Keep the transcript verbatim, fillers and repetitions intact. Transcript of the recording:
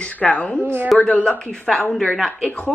Discount. Ja. Door de Lucky Founder. Nou, ik gok.